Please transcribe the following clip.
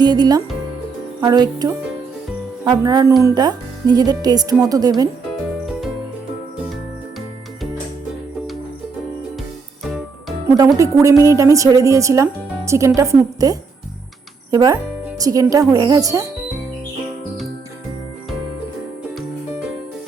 দিয়ে দিলাম আরও একটু। আপনারা নুনটা নিজেদের টেস্ট মতো দেবেন। মোটামুটি 20 মিনিট আমি ছেড়ে দিয়েছিলাম চিকেনটা ফুটতে। এবার চিকেনটা হয়ে গেছে।